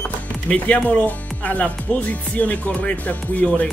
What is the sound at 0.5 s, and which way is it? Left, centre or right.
Speech, left.